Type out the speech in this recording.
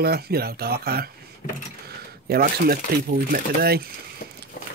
You know, Darko. Yeah, like some of the people we've met today.